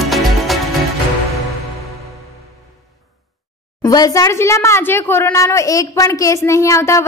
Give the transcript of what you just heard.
વલસાડ જિલ્લામાં આજે કોરોનાનો એક પણ કેસ નહીં આવતા.